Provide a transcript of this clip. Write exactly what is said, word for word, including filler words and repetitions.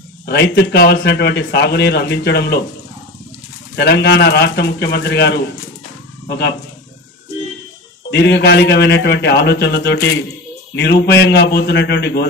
రైతుకు కావాల్సినటువంటి సాగునీరు అందించడంలో తెలంగాణ రాష్ట్ర ముఖ్యమంత్రి గారు ఒక దీర్ఘకాలికమైనటువంటి ఆలోచనలతోటి నిరుపయోగంగా పోతున్నటువంటి గోదావరి.